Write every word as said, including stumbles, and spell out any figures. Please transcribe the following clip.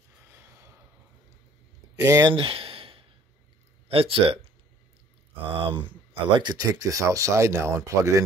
And that's it. Um, I like to take this outside now and plug it in.